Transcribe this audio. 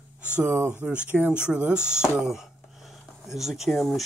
So there's cams for this. So is the cam.